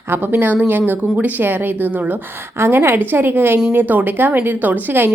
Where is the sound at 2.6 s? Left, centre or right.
Right.